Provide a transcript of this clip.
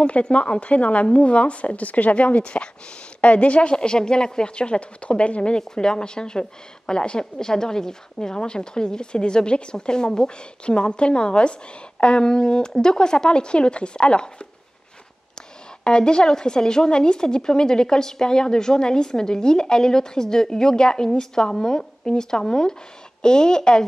Complètement entrée dans la mouvance de ce que j'avais envie de faire. Déjà, j'aime bien la couverture, je la trouve trop belle, j'aime bien les couleurs, machin. Voilà, j'adore les livres, mais vraiment, j'aime trop les livres. C'est des objets qui sont tellement beaux, qui me rendent tellement heureuse. De quoi ça parle et qui est l'autrice? Alors, déjà, l'autrice, elle est journaliste, diplômée de l'École supérieure de journalisme de Lille. Elle est l'autrice de Yoga, une histoire monde et